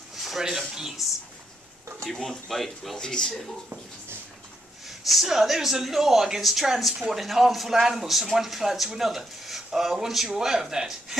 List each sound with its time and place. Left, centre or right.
0.1 s speech: centre
2.1 s speech: centre
2.4 s speech: centre
3.0 s speech: centre
4.8 s speech: centre